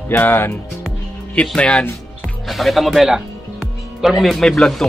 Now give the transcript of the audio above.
Yan. Hit na yan. Pakita mo, Bella. Alam mo may blood tong.